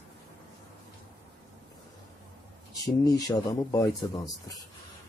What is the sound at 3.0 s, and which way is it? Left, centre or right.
A man's voice, centre.